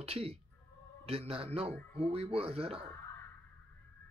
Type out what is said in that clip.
T did not know who he was at all.